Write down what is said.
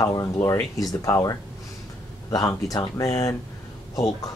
Power and Glory. He's the power. The Honkytonk Man, Hulk